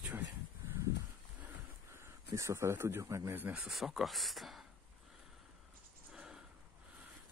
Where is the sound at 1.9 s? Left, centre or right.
Right.